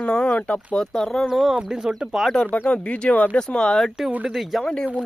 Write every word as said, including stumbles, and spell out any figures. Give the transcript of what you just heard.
டப்ப தரணும் அப்படின்னு சொல்லிட்டு பாட்டு ஒரு பக்கம் பிஜிஎம் அப்படியே சும்மா அட்டி விடுது. எவன்டி.